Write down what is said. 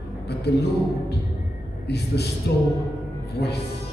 But the Lord is the still voice.